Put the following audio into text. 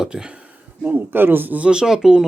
Ну, кажу, зажато воно.